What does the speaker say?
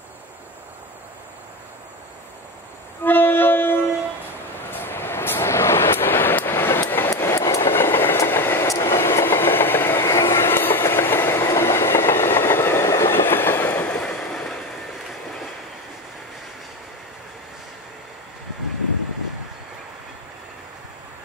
(no speech)